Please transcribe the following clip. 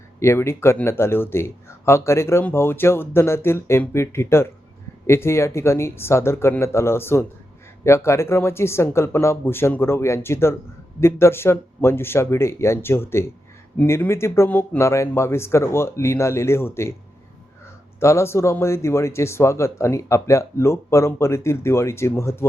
यावेळी करण्यात आले होते. हा कार्यक्रम भाऊच्या उद्यानातील MP theatre येथे या ठिकाणी सादर करण्यात आला असून या कार्यक्रमाची संकल्पना भूषण गुरव यांची तर दिग्दर्शन मंजुषा भिडे यांचे होते. निर्मिती प्रमुख नारायण बाविस्कर व लीना लेले होते. तालासुरामध्ये दिवाळीचे स्वागत आणि आपल्या लोकपरंपरेतील दिवाळीचे महत्त्व.